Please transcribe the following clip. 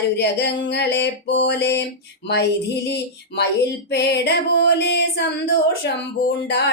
ഉരഗങ്ങളെ പോലെ. മൈഥിലി മയിൽപേട പോലെ സന്തോഷം പൂണ്ടാൾ.